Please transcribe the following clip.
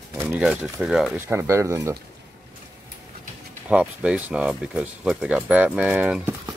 And you guys just figure out, it's kind of better than the Pop's BassKnob because look, they got Batman.